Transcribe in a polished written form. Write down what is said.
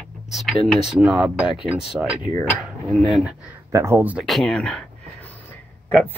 Spin this knob back inside here, and then that holds the can. Got